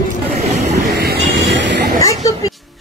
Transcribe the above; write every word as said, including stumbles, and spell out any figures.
একদম।